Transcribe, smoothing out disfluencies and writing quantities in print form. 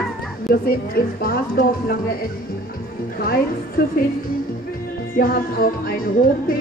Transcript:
Wir sind in Basdorf Lange Mainz zu finden. Wir haben auch eine Homepage.